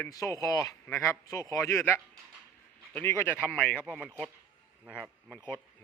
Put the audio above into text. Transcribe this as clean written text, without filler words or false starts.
เป็นโซ่คอนะครับ โซ่คอยืดแล้ว ตัวนี้ก็จะทำใหม่ครับเพราะมันคด นะครับ มันคด